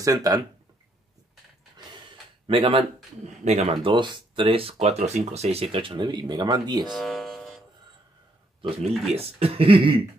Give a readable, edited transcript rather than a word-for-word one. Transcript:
Presentan Mega Man, Mega Man 2, 3, 4, 5, 6, 7, 8, 9 y Mega Man 10. 2010.